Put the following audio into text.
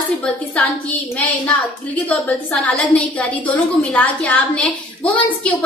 सिर्फ बल्तिस्तान की, मैं ना गिलगित और बल्तिस्तान अलग नहीं कर रही, दोनों को मिला के आपने वुमेन्स के ऊपर।